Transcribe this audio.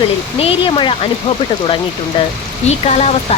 നേരിയ മഴ അനുഭവപ്പെട്ടു തുടങ്ങിയിട്ടുണ്ട്. ഈ കാലാവസ്ഥ.